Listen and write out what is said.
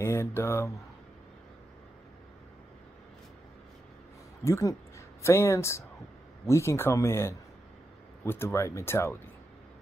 And you can, fans, we can come in with the right mentality.